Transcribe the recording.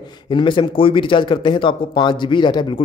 इनमें से हम कोई भी रिचार्ज करते हैं तो आपको 5 GB data बिल्कुल।